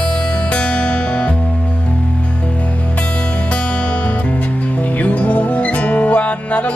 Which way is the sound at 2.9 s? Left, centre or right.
Left.